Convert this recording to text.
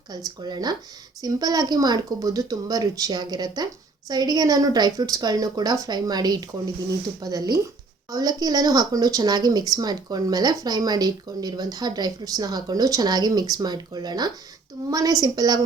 ಕಲಿಸ್ಕೊಳ್ಳೋಣ. ಸಿಂಪಲ್ಲಾಗಿ ಮಾಡ್ಕೋಬೋದು, ತುಂಬ ರುಚಿಯಾಗಿರುತ್ತೆ. ಸೈಡಿಗೆ ನಾನು ಡ್ರೈ ಫ್ರೂಟ್ಸ್ಗಳನ್ನು ಕೂಡ ಫ್ರೈ ಮಾಡಿ ಇಟ್ಕೊಂಡಿದ್ದೀನಿ ತುಪ್ಪದಲ್ಲಿ. ಅವಲಕ್ಕಿ ಎಲ್ಲನೂ ಹಾಕ್ಕೊಂಡು ಚೆನ್ನಾಗಿ ಮಿಕ್ಸ್ ಮಾಡ್ಕೊಂಡ್ಮೇಲೆ ಫ್ರೈ ಮಾಡಿ ಇಟ್ಕೊಂಡಿರುವಂತಹ ಡ್ರೈ ಫ್ರೂಟ್ಸ್ನ ಹಾಕ್ಕೊಂಡು ಚೆನ್ನಾಗಿ ಮಿಕ್ಸ್ ಮಾಡ್ಕೊಳ್ಳೋಣ. ತುಂಬಾ ಸಿಂಪಲಾಗಿ.